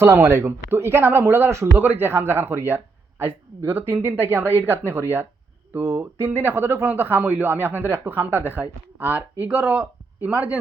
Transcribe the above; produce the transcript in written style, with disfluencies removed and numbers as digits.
আসসালামু আলাইকুম। তো এখানে আমরা মূলত 16 করে যে খাম জাখান করিয়ার, আজ বিগত 3 দিন থাকি আমরা ইট গাঁথনি করিয়ার। তো 3 দিনে কতটুকু পর্যন্ত খাম হইলো আমি আপনাদের একটু খামটা দেখাই। আর ইগরও ইমার্জেন্সি।